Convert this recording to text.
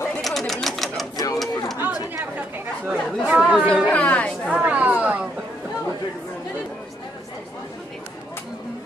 So at least. Wow.